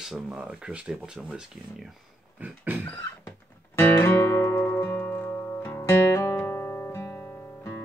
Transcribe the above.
Some Chris Stapleton whiskey in you.